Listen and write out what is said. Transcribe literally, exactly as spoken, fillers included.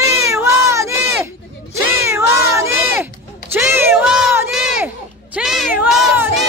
지원이! 지원이! 지원이! 지원이!